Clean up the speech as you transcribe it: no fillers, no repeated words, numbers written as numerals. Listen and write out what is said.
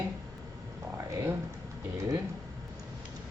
While 1.